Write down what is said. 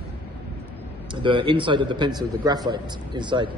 The inside of the pencil, the graphite inside.